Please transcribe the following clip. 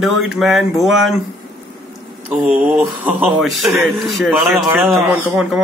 Do it, man, Bhuvan. Oh. Oh shit, shit, shit, shit. Come on, come on, come on.